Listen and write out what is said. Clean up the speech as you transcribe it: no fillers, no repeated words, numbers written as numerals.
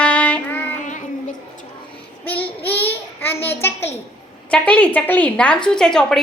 બિલ્લી અને ચકલી. ચકલી, ચકલી. નામ શું છે ચોપડી?